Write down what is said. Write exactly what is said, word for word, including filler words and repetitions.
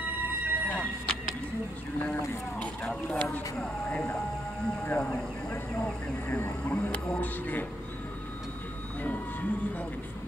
さらににせんじゅうななねんのダブリューアールシーのカレンダー、これはあの小林直先生の書き下ろしでもうじゅうにかげつ。